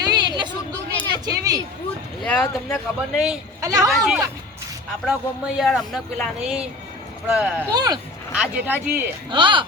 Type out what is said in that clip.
એટલે સુખ દુઃખ એટલે ચેવી? એટલે તમને ખબર નહીં? અલ્યા હું જેઠાજી, આપણા ગામમાં યાર અમને પેલા નહીં આપણા કોણ? આ જેઠાજી. હા.